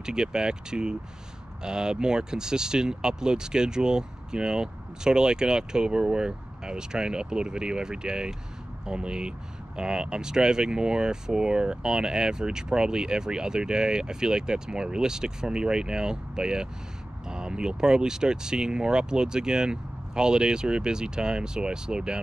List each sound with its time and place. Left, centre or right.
0.0 s speech: centre